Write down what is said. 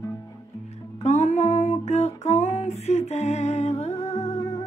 Quand mon cœur considère.